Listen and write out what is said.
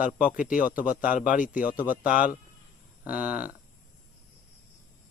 তার পকেটে অথবা তার বাড়িতে অথবা তার।